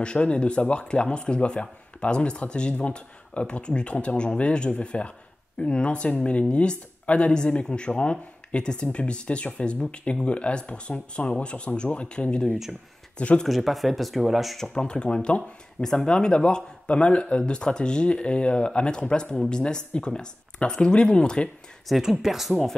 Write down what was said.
Notion et de savoir clairement ce que je dois faire. Par exemple, les stratégies de vente pour du 31 janvier, je devais faire lancer une mailing list, analyser mes concurrents et tester une publicité sur Facebook et Google Ads pour 100 € sur 5 jours et créer une vidéo YouTube. C'est des choses que j'ai pas faites parce que voilà, je suis sur plein de trucs en même temps, mais ça me permet d'avoir pas mal de stratégies à mettre en place pour mon business e-commerce. Alors, ce que je voulais vous montrer, c'est des trucs perso en fait.